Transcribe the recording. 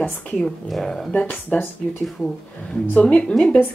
A skill. Yeah. That's beautiful. So me basically.